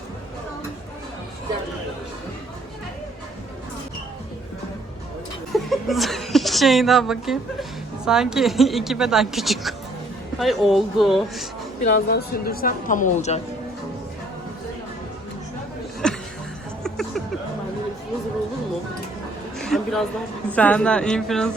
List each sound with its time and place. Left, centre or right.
5.5 s chuckle: centre
8.0 s speech: centre
11.8 s speech: left
16.0 s music: centre
16.8 s a sound: centre
19.5 s a sound: centre
20.5 s speech: centre